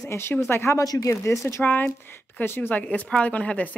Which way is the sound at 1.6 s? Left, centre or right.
Left.